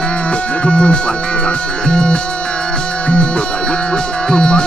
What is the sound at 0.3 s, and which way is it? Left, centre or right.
Music, left.